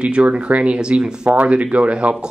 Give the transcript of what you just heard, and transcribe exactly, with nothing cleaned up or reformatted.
Jordan Craney has even farther to go to help.